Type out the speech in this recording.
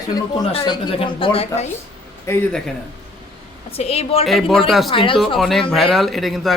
নতুন আসছে, আপনি দেখেন বলটা, এই যে দেখেন। আচ্ছা, এই বলটা এই বলটা কিন্তু অনেক ভাইরাল, এটা কিন্তু।